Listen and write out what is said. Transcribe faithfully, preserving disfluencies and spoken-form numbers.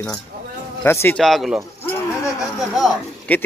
रस्सी चाक लो। कितनी?